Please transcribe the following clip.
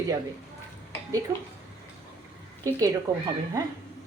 যাবে। দেখুন ঠিক এরকম হবে। হ্যাঁ।